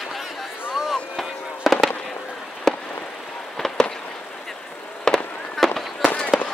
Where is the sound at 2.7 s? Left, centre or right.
Centre.